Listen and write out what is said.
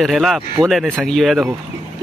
ریلا پل ہے نے سنگیو، اے دیکھو۔